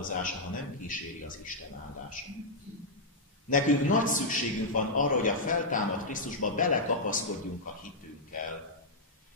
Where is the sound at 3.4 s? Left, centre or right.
Left.